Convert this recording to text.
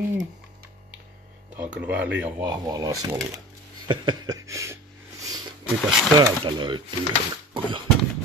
Tää on kyllä vähän liian vahvaa Laslolle. Mitäs täältä löytyy herkkuja?